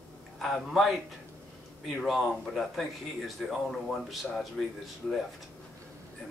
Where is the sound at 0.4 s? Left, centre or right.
Centre.